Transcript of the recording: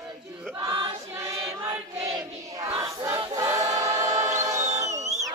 Gjypash në emër kemi ASK.